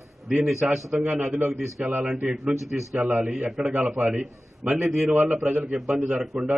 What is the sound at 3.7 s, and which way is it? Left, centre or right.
Speech, right.